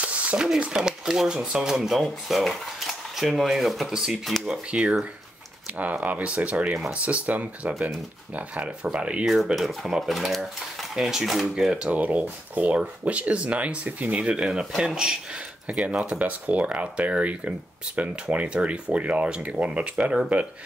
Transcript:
Some of these come with coolers and some of them don't, so generally they'll put the CPU up here. Obviously it's already in my system because I've had it for about a year, but it'll come up in there. And you do get a little cooler, which is nice if you need it in a pinch. Again, not the best cooler out there. You can spend $20, $30, $40 and get one much better, but